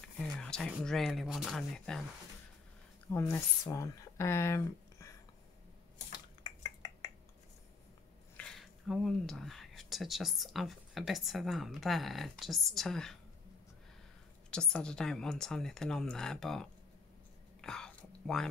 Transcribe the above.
Yeah, I don't really want anything on this one. I wonder if to just have a bit of that there, just said I don't want anything on there, but oh, why